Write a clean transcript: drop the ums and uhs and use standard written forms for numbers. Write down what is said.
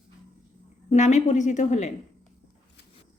নামে পরিচিত হলেন।